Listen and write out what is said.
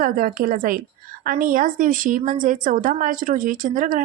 साजरा केला जाईल आणि याच दिवशी म्हणजे 14 मार्च रोजी चंद्रग्रहण.